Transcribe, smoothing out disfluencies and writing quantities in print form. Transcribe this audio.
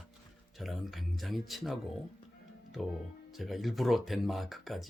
저랑은 굉장히 친하고 또 제가 일부러 덴마크까지.